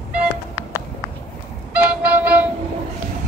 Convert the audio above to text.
(no speech)